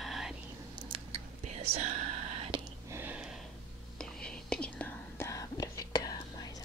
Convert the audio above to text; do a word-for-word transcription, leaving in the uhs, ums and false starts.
Pesarem de um jeito que não dá pra ficar mais.